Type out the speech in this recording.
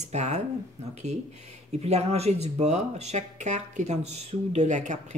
Principale, OK? Et puis la rangée du bas, chaque carte qui est en dessous de la carte